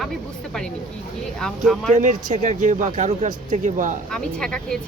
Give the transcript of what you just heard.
আমি বুঝতে পারিনি কি কি আমার কেউ প্রেমের ছেঁকা খেয়ে বা কারো কাছ থেকে বা আমি ছ্যাঁকা খেয়েছি।